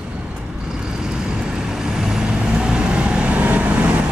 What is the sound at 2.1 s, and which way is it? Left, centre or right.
Vehicle, centre.